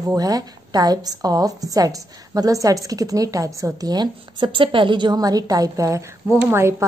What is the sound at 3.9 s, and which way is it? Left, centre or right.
Speech, right.